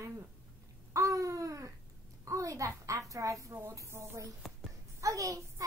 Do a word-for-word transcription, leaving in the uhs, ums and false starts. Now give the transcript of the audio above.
I'm, um, I'll be back after I've rolled fully. Okay.